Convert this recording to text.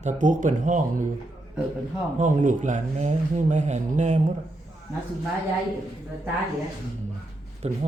ตาปุ๊กเปิ้นฮ้องอยู่ เออ เปิ้นฮ้อง ฮ้องลูกหลานมา หื้อมาหันหน้าหมด มาสุมายาย ตาเหีย เปิ้นฮ้